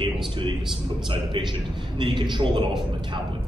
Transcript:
Cables too that you just put inside the patient, and then you control it all from a tablet.